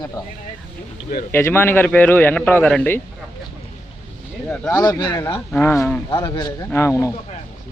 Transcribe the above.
యజమాని గారి పేరు వెంకట్రావు గారండి. రాలా పేరేనా? అవును.